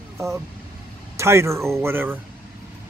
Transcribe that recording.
tighter or whatever.